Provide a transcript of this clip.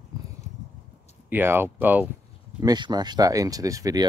Yeah, I'll mishmash that into this video.